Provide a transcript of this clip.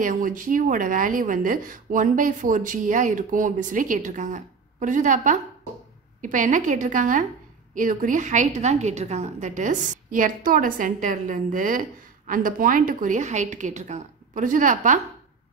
உங்கள் ஜியோட வேல்யூ வந்து 1/4 ஜியாக இருக்கும் அப்படின்னு சொல்லி கேட்டிருக்காங்க. புரிஞ்சுதாப்பா? இப்போ என்ன கேட்டிருக்காங்க? இதுக்குரிய ஹைட்டு தான் கேட்டிருக்காங்க. That is எர்த்தோட சென்டர்லேருந்து அந்த பாயிண்ட்டுக்குரிய ஹைட் கேட்டிருக்காங்க. புரிஞ்சுதாப்பா?